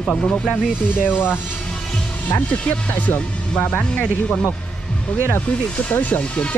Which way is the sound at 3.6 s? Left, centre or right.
Left.